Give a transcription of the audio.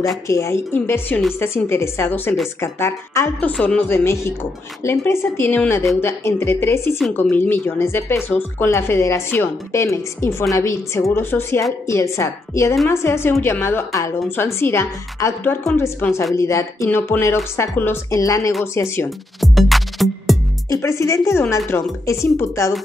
Que hay inversionistas interesados en rescatar Altos Hornos de México. La empresa tiene una deuda entre 3 y 5 mil millones de pesos con la Federación, Pemex, Infonavit, Seguro Social y el SAT. Y además se hace un llamado a Alonso Ancira a actuar con responsabilidad y no poner obstáculos en la negociación. El presidente Donald Trump es imputado